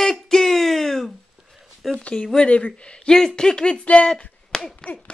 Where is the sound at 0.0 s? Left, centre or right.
Centre.